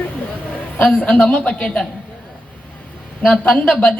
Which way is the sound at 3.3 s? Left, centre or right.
Centre.